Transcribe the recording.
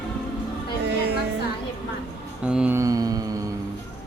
ใส่เกี้ยงรักษาเห็บหมัด